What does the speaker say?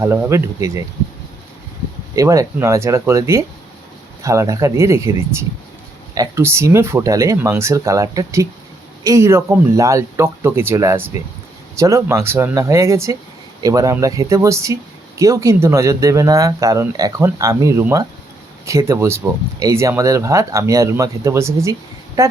ভালোভাবে ঢুকে যায়। এবার একটু নাড়াচাড়া করে দিয়ে থালা ঢাকা দিয়ে রেখে দিচ্ছি। একটু সিমে ফোটালে মাংসের কালারটা ঠিক এই রকম লাল টকটকে চলে আসবে। চলো, মাংস রান্না হয়ে গেছে, এবার আমরা খেতে বসছি। কেউ কিন্তু নজর দেবে না, কারণ এখন আমি রুমা খেতে বসবো। এই যে আমাদের ভাত, আমি আর রুমা খেতে বসে গেছি।